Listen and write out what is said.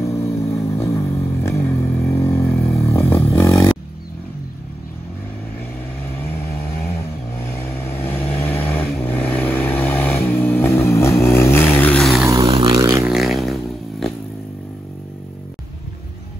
(no speech)